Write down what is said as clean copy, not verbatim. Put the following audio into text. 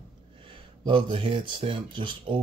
Love the head stamp just over.